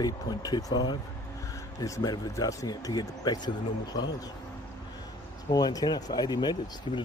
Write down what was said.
3.25. It's a matter of adjusting it to get it back to the normal size. Small antenna for 80 metres. Give it a